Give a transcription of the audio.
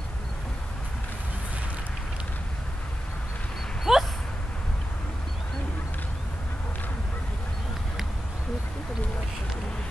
Fuß!